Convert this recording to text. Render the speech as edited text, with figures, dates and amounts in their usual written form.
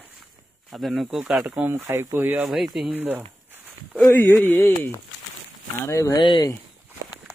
ᱟᱫᱚ ᱱᱩᱠᱩ ᱠᱟᱴᱠᱚᱢ ᱠᱷᱟᱭ ᱠᱚ ᱦᱩᱭᱩᱜᱼᱟ ᱵᱷᱟᱹᱭ ᱛᱮᱦᱮᱧ ᱫᱚ। ᱳᱭ ᱳᱭ ᱳᱭ, ᱟᱨᱮ ᱵᱷᱟᱹᱭ।